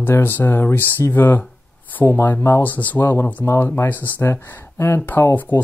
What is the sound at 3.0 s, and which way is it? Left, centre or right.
Speech, left.